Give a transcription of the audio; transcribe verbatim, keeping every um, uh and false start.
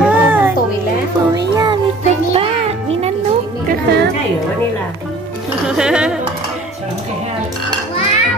ตกอีกแล้ว ปู่แม่ย่ามีเป็ดบ้านมีนันนุกนะคะ ใช่เหรอวะนี่ล่ะ ว้าว